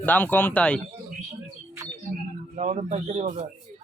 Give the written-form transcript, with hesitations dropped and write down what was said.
দাম কম তাই। আমাদের পাইকারি বাজার।